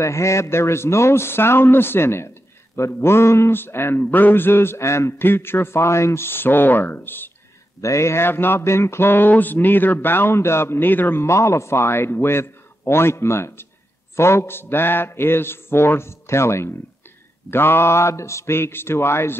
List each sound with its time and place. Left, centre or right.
0.0 s speech: left
5.2 s speech: left
7.8 s speech: left
11.2 s speech: left